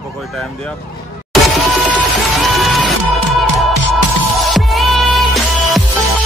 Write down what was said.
को कोई टाइम दिया।